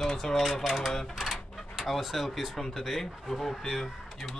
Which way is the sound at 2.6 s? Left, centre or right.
Centre.